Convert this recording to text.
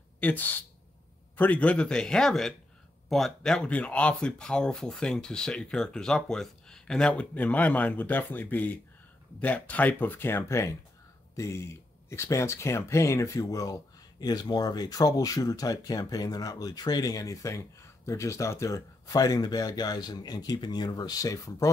It's pretty good that they have it, but that would be an awfully powerful thing to set your characters up with. And that would, in my mind, would definitely be that type of campaign. The Expanse campaign, if you will, is more of a troubleshooter type campaign. They're not really trading anything. They're just out there fighting the bad guys and keeping the universe safe from